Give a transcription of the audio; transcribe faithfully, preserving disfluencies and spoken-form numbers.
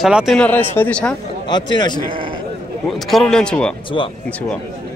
شحال عطينا الرئيس في هذه شحال؟ اثنين وعشرين. ذكر ولا انتوا؟ انتوا. انتوا.